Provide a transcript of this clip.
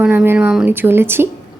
আমি আর মামনি চলেছি।